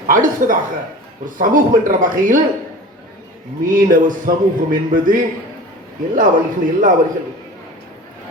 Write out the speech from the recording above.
அடுத்ததாக ஒரு சமூகம் என்ற வகையில் மீனவ சமூகம் என்பது எல்லா வழிகளும்.